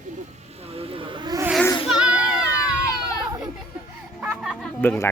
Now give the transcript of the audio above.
เบื้องหลัง